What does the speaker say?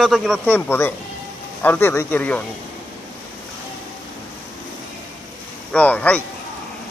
の時のテンポである程度いけるように。よーい、はい。